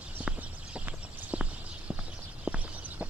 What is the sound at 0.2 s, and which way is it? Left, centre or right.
Clip-clop, centre.